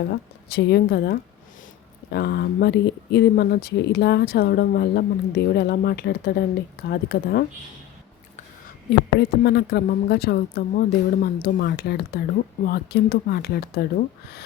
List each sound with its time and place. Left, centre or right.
0.1 s speech: left
9.1 s speech: left